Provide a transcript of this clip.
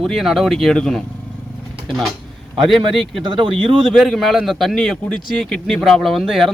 உரிய நடவடிக்கை எடுக்கணும். என்ன அதே மாதிரி கிட்டத்தட்ட ஒரு 20 பேருக்கு மேலே இந்த தண்ணியை குடித்து கிட்னி ப்ராப்ளம் வந்து.